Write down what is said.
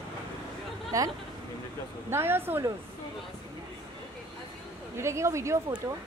Done? Now your solos. You taking a video photo?